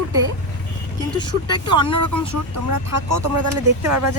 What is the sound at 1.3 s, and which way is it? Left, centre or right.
Speech, centre.